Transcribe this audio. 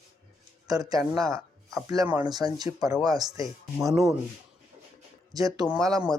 तर त्यांना आपल्या माणसांची पर्वा असते. म्हणून जे तुम्हाला.